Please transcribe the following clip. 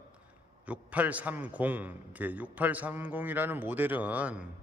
6830, 이게 6830이라는 모델은